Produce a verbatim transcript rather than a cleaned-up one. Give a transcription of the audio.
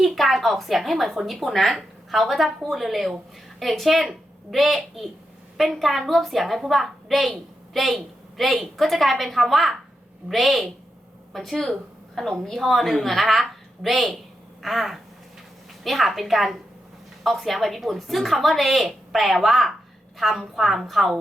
การออกเสียงให้เหมือนคนญี่ปุ่นนั้น เขาก็จะพูดเร็วๆ อย่างเช่นเรอิเป็นการรวบเสียงให้พูดว่าเรเรเรก็จะกลายเป็นคำว่าเร มันชื่อขนมยี่ห้อหนึ่งอะนะคะเรอ่า นี่ค่ะเป็นการ ออกเสียงแบบญี่ปุ่น ซึ่งคำว่าเร แปลว่าทำความเคา